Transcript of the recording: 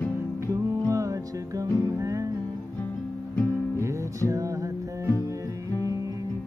क्यों आज गम है, ये चाहत है मेरी।